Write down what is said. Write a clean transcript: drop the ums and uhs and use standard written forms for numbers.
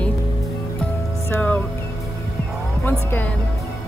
So once again,